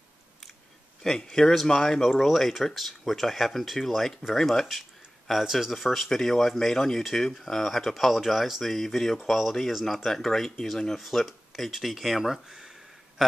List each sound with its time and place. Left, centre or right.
1.0 s speech: centre
2.1 s speech: centre
5.4 s speech: centre
6.0 s speech: centre
7.9 s speech: centre
9.7 s speech: centre
10.0 s speech: centre
11.0 s speech: centre